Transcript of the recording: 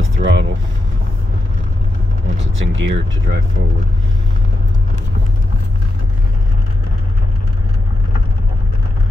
Throttle once it's in gear to drive forward.